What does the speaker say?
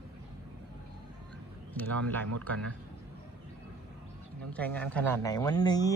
เดี๋ยวรอมันไหลหมดก่อนนะ ต้องใช้งานขนาดไหนวันนี้